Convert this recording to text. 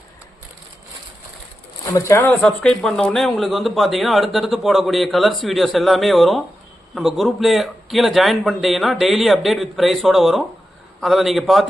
நம்ம சேனலை சப்ஸ்கிரைப் பண்ண உடனே உங்களுக்கு வந்து பார்த்தீங்கன்னா அடுத்தடுத்து போடக்கூடிய கலர்ஸ் வீடியோஸ் எல்லாமே வரும். நம்ம குரூப்லேயே கீழே ஜாயின் பண்ணிட்டீங்கன்னா daily update with ப்ரைஸோடு வரும். அதில் நீங்கள் பார்த்து.